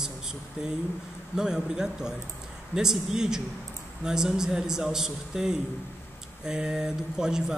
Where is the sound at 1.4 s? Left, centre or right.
Centre.